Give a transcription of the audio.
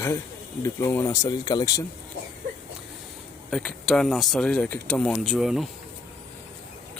Diploma নার্সারির collection, এক একটা নার্সারির এক একটা মন জুড়ানো।